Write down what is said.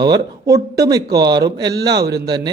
ഒട്ടുമിക്കവാറും എല്ലാവരും തന്നെ.